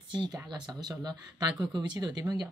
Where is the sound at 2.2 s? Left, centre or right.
Right.